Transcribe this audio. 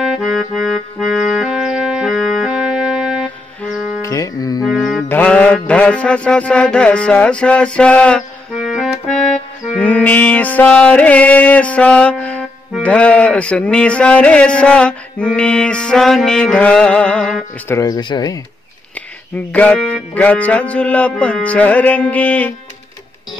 के ध ध सा सा सा ध सा सा सा नि सा रे सा ध नि सा रे सा नि सा नि ध यस्तो रहेको छ है। गाचा झुला पञ्चरङ्गी।